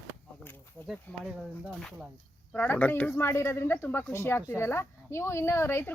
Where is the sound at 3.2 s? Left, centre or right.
Left.